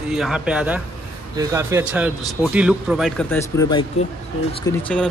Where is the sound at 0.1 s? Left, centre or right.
Centre.